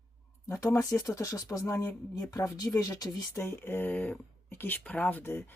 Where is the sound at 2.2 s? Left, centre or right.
Left.